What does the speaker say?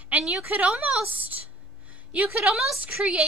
And you could almost create